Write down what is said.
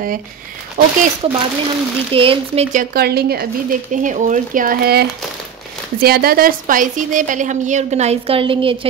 है। ओके, इसको बाद में हम डिटेल्स में चेक कर लेंगे, अभी देखते हैं और क्या है। ज़्यादातर स्पाइसीज हैं, पहले हम ये ऑर्गेनाइज़ कर लेंगे। अच्छा।